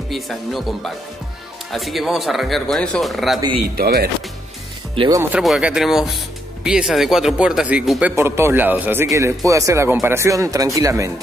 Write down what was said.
Piezas no comparten. Así que vamos a arrancar con eso rapidito. A ver, les voy a mostrar porque acá tenemos piezas de cuatro puertas y coupé por todos lados, así que les puedo hacer la comparación tranquilamente.